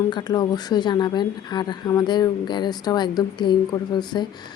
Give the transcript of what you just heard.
কাটলো অবশ্যই জানাবেন। আর আমাদের গ্যারেজটাও একদম ক্লিন করে ফেলছে।